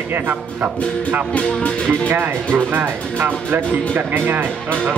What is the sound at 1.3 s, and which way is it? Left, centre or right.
Speech, left.